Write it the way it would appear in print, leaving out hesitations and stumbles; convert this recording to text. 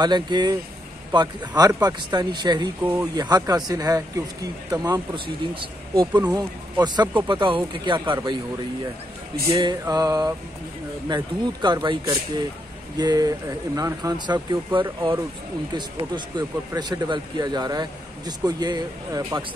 हालांकि हर पाकिस्तानी शहरी को ये हक हासिल है कि उसकी तमाम प्रोसीडिंग्स ओपन हो और सबको पता हो कि क्या कार्रवाई हो रही है। ये महदूद कार्रवाई करके ये इमरान खान साहब के ऊपर और उनके सपोर्टर्स के ऊपर प्रेशर डेवलप किया जा रहा है, जिसको ये पाकिस्तान।